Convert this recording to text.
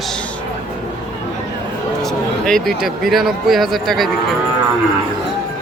এই দুইটা 92,000 টাকায় বিক্রি হবে।